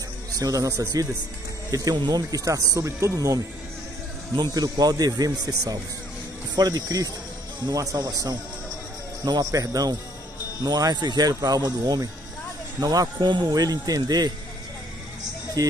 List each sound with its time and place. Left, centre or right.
0.4 s speech: right
4.4 s speech: right
10.6 s speech: right